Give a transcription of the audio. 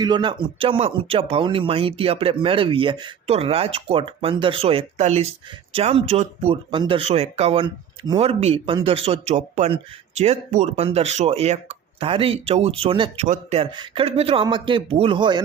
કિલોના ઊંચામાં ઊંચા ભાવની માહિતી આપણે મેળવીએ તો રાજકોટ 1541, જામજોધપુર 1551, મોરબી 1554, જેતપુર 1501, ધારી 1476. ખેડૂત મિત્રો, આમાં ક્યાંય ભૂલ હોય.